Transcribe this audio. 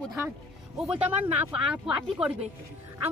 প্রধান, ও বলতে আমার না পার্টি করবে।